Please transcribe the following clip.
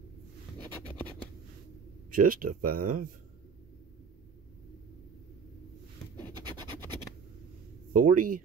Just a 5. 40.